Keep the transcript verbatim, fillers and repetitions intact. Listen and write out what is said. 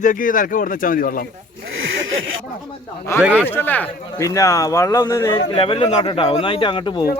ജഗ്ഗി തലക്ക് കൊടുന്ന് വെച്ചാൽ മതി വെള്ളം. പിന്നെ വെള്ളം ഒന്ന് ലെവലിൽ നോട്ടട്ടാ, ഒന്നായിട്ട് അങ്ങോട്ട് പോകും.